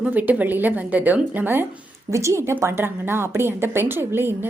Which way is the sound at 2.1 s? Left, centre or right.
Right.